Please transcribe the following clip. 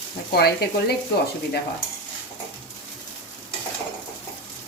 কড়াইতে করলে একটু অসুবিধা হয়।